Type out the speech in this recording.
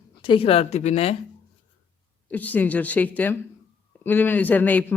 Tekrar dibine 3 zincir çektim. Milimin üzerine ipimi.